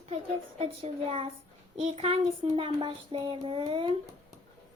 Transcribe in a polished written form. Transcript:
Paket açacağız. İlk hangisinden başlayalım?